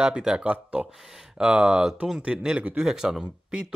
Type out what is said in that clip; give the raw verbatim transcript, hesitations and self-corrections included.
Tämä pitää katsoa. Uh, tunti neljäkymmentäyhdeksän on pituus.